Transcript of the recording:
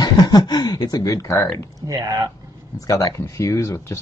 It's a good card. Yeah. It's got that confuse with just